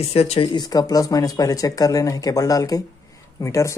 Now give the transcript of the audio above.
इससे अच्छा इसका प्लस माइनस पहले चेक कर लेना है केबल डाल के मीटर से।